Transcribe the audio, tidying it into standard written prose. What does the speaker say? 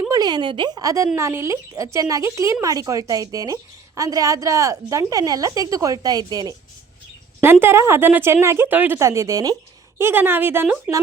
ಲಿಂಬುಳಿ ಏನಿದೆ ಅದನ್ನು ನಾನಿಲ್ಲಿ ಚೆನ್ನಾಗಿ ಕ್ಲೀನ್ ಮಾಡಿಕೊಳ್ತಾ ಇದ್ದೇನೆ. ಅಂದರೆ ಅದರ ದಂಟನ್ನೆಲ್ಲ ತೆಗೆದುಕೊಳ್ತಾ ಇದ್ದೇನೆ. ನಂತರ ಅದನ್ನು ಚೆನ್ನಾಗಿ ತೊಳೆದು ತಂದಿದ್ದೇನೆ. ಈಗ ನಾವಿದನ್ನು.